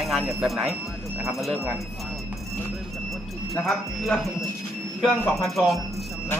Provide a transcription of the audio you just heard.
งานแบบไหนนะครับมาเริ่มกัน นะครับ เครื่อง 2,000 ฟองนะ